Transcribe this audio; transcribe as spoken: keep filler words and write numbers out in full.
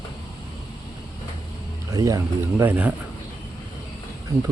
หลายอย่างเหลืองได้นะฮะ ทั้ง